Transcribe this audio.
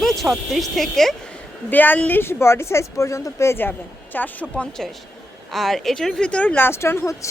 36 থেকে 42 body size পর্যন্ত পেয়ে যাবেন, 450। আর এটার ভিতর লাস্ট ওয়ান হচ্ছে।